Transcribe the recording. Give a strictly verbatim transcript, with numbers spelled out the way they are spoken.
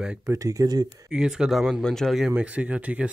Back पे, ठीक है जी। ये इसका दामन बंच आ गया मैक्सी का, ठीक है।